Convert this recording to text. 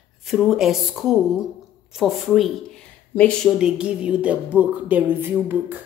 through a school for free, make sure they give you the book, the review book.